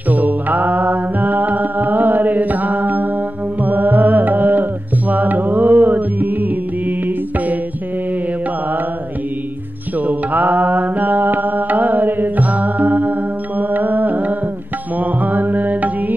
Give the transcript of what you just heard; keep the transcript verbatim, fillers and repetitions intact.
શોભાનાર ધામ વાલોજી દિશે છે બાઈ, શોભાનાર ધામ મોહનજી.